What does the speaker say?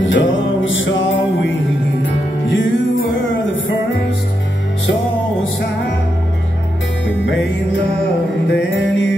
Love was all we knew. You were the first, so was I. We made love and then you.